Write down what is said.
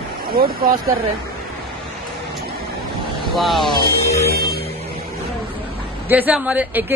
Road cross कर रहे हैं। वाह, जैसे हमारे एक।